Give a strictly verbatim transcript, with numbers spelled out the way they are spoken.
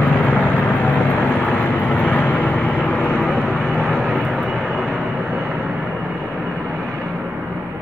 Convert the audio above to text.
(no speech)